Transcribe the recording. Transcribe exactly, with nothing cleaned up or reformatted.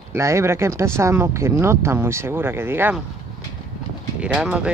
La hebra que empezamos, que no está muy segura que digamos. Tiramos de